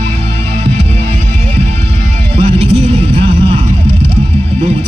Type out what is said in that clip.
บ้านเลขที่ 155 หมู่